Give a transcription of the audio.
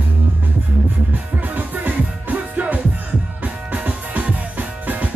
Feeling the beat. Let's go.